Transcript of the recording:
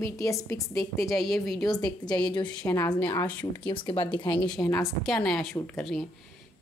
BTS pics देखते जाइए, videos देखते जाइए जो शहनाज ने आज शूट की। उसके बाद दिखाएंगे शहनाज क्या नया शूट कर रही हैं।